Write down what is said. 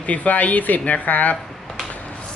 ฟีฟ่า20 นะครับ